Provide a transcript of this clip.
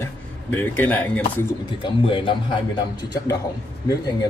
Để cái này anh em sử dụng thì cả 10 năm, 20 năm chứ chắc đã hỏng. Nếu như anh em.